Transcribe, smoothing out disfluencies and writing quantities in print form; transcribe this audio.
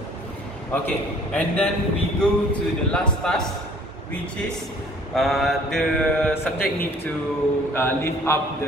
Okay, and then we go to the last task, which is the subject need to lift up the